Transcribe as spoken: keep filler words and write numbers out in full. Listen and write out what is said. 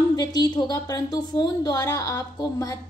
व्यतीत होगा, परंतु फोन द्वारा आपको महत्व।